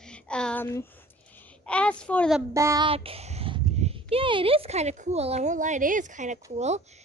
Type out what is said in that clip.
As for the back, yeah, it is kind of cool. I won't lie, it is kind of cool.